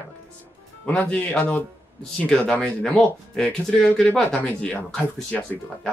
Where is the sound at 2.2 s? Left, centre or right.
Centre.